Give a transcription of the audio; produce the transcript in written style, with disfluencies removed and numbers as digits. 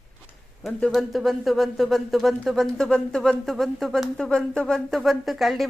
ಬಂತು ಬಂತು ಬಂತು ಬಂತು ಬಂತು ಬಂತು ಬಂತು ಬಂತು ಬಂತು ಬಂತು ಬಂತು ಬಂತು ಬಂತು ಬಂತು ಕಳ್ಳಿ.